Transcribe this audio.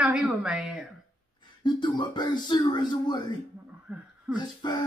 He was mad. You threw my pack of cigarettes away. That's fine.